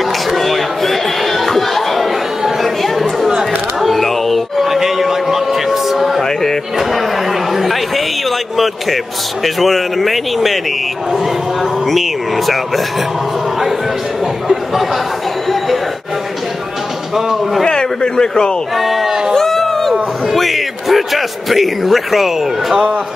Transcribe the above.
Lol. I hear you like Mudkips. I hear you like Mudkips is one of the many, many memes out there. Oh no. Yeah, we've been rickrolled. Oh, woo! We've just been rickrolled.